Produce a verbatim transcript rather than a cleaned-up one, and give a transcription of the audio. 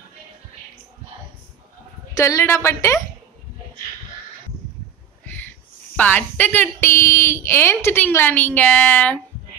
சொல்லுடா பட்டு. பட்டுக்குட்டி ஏஞ்சிட்டிங்களா நீங்க?